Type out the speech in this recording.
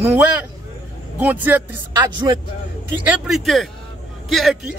Nou wè gon direktris adjwent ki enplike, ki.